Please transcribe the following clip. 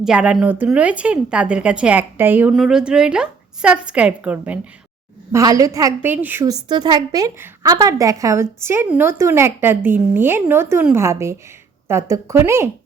যারা নতুন রয়েছেন তাদের কাছে একটাই অনুরোধ রইল, সাবস্ক্রাইব করবেন। ভালো থাকবেন, সুস্থ থাকবেন। আবার দেখা হচ্ছে নতুন একটা দিন নিয়ে নতুনভাবে। ততক্ষণে।